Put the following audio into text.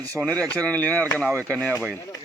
सोनेरी अक्षराने लिहिण्यासारखं नाव आहे कन्हैया बैल.